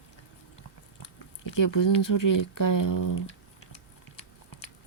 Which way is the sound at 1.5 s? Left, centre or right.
Left.